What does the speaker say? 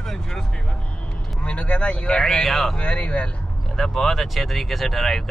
انشورنس کئی وار۔ مینوں کہندا، "You are driving very well." کہندا، بہت اچھے طریقے سے ڈرائیو۔